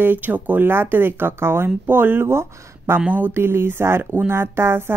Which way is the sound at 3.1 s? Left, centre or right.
Right.